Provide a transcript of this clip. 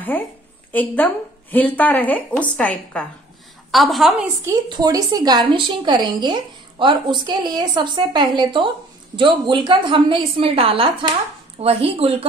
है, एकदम हिलता रहे उस टाइप का। अब हम इसकी थोड़ी सी गार्निशिंग करेंगे और उसके लिए सबसे पहले तो जो गुलकंद हमने इसमें डाला था वही गुलकंद।